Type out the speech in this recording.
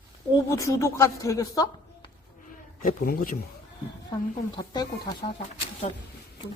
5부 주도까지 되겠어? 해보는 거지 뭐. 잠금 다 떼고 다시 하자. 진짜 좀.